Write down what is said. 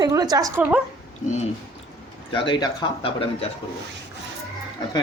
এগুলো চাষ করবো। হুম, আগে এটা খা, তারপরে আমি চাষ করবো।